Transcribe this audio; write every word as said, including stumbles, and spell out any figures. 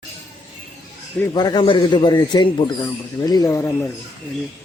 கிளி பறக்காமல் இருக்கிறது பாருங்க, செயின் போட்டுருக்காங்க பாருங்க, வெளியில் வராமல் இருக்கு வெளியே.